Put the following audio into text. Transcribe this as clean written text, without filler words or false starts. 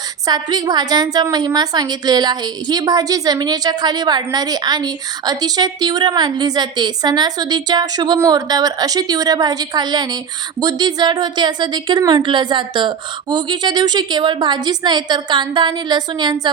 सात्विक भाज्यांचा महिमा सांगितलेला आहे. ही भाजी जमिनीच्या खाली वाढणारी आणि अतिशय तीव्र मानली जाते. सणासुदीच्या शुभ मुहूर्तावर अशी तीव्र भाजी खाल्ल्याने बुद्धी जड होते असं देखील म्हटलं जातं. भोगीच्या दिवशी केवळ भाजीच नाही तर कांदा आणि लसूण यांचा.